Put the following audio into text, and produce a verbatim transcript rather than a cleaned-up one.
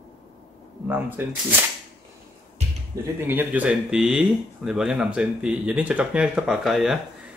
enam sentimeter. Jadi tingginya tujuh sentimeter, lebarnya enam sentimeter. Jadi cocoknya kita pakai ya.